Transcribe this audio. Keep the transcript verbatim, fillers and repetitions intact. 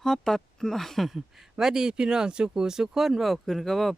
ฮอปปะ หวัดดีพี่น้องสุผู้สุคนเว้าขึ้นก็เว้า